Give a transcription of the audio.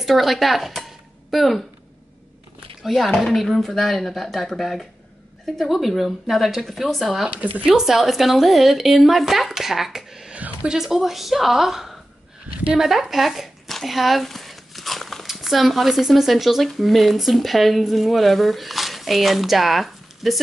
Store it like that. Boom. Oh yeah, I'm gonna need room for that in a diaper bag. I think there will be room now that I took the fuel cell out, because the fuel cell is gonna live in my backpack, which is over here. And in my backpack, I have some, obviously some essentials like mints and pens and whatever. And this